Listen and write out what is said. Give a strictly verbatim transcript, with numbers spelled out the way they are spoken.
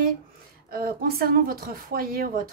Euh, concernant votre foyer ou votre